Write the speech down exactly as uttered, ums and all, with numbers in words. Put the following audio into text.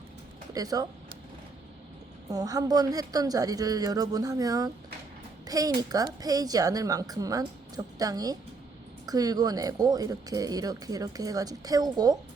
그래서 어, 한 번 했던 자리를 여러 번 하면 패이니까 패이지 않을 만큼만 적당히 긁어내고 이렇게 이렇게 이렇게 해가지고 태우고.